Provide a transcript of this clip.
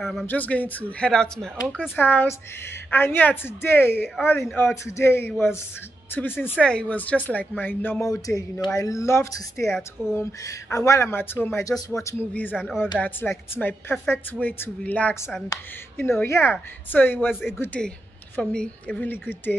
I'm just going to head out to my uncle's house. And yeah, today, all in all, today was, to be sincere, it was just like my normal day. You know, I love to stay at home, and while I'm at home, I just watch movies and all that. Like, it's my perfect way to relax and, you know, yeah. So it was a good day for me, a really good day.